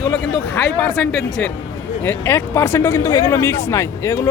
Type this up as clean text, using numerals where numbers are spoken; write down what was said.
এগুলো কিন্তু হাই পার্সেন্টেজের, 1%ও কিন্তু এগুলো মিক্স নাই। এগুলো।